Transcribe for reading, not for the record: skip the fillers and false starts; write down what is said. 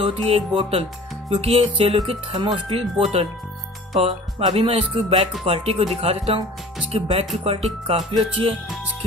होती है एक बोतल, क्योंकि ये सेलो की थर्मोस्टील बोतल। और अभी मैं इसकी बैग की क्वालिटी को दिखा देता हूँ। इसकी बैग की क्वालिटी काफ़ी अच्छी है। इसकी।